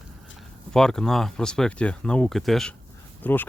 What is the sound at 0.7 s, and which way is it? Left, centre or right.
Speech, centre.